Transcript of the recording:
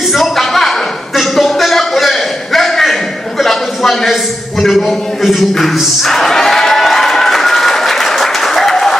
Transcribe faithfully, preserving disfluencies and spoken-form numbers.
Seront capables de dompter leur colère, leur haine, pour que la Côte d'Ivoire naisse pour de bon. Que Dieu vous bénisse.